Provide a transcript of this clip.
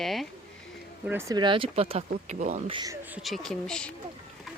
Burası birazcık bataklık gibi olmuş. Su çekilmiş.